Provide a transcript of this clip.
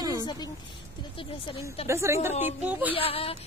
Kita tuh udah sering Udah sering tertipu. Iya.